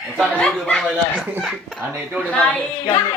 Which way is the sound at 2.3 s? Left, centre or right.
Centre.